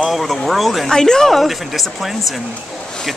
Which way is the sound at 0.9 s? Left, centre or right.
Centre.